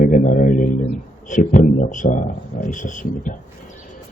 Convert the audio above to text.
나라를 잃는 슬픈 역사가 있었습니다.